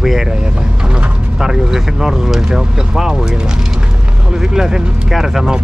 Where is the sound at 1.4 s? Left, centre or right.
Centre.